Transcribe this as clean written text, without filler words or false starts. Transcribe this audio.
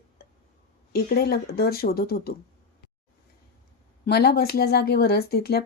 इकडे दर शोधत होतो. मला बसल्या जागेवरच तिथल्या.